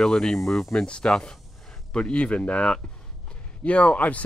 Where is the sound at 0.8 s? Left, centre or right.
Centre.